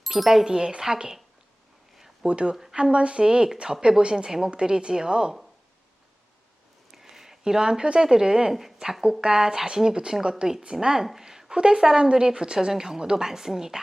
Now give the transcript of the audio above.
비발디의 사계. 모두 한 번씩 접해보신 제목들이지요. 이러한 표제들은 작곡가 자신이 붙인 것도 있지만 후대 사람들이 붙여준 경우도 많습니다.